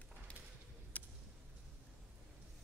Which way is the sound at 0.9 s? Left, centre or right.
Left.